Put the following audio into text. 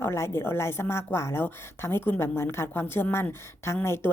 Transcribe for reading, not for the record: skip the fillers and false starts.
ออนไลน์เดทออนไลน์ซะมากกว่าแล้วทำให้คุณแบบเหมือนขาดความเชื่อมั่นทั้งในตัว